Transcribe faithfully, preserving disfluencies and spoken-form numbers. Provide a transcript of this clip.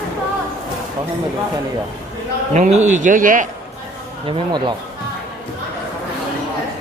เขาให้มาดูแค่นี้เหรอ ยังมีอีกเยอะแยะ ยังไม่หมดหรอก